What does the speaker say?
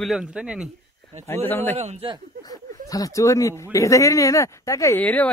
गुलियो हुन्छ त नि अनि। होइन त समुदाय? हुन्छ। साला चोर नि हेर्दाखेरि नि होइन, ट्याक्कै हेऱ्यो।